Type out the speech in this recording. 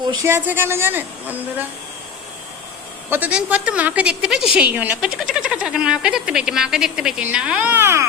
বসে আছে কেন জানেন বন্ধুরা? কতদিন পর তো মাকে দেখতে পেয়েছি, সেই জন্য। কচু কচু কচু কচু, মাকে দেখতে পেয়েছি, মাকে দেখতে পেয়েছি না।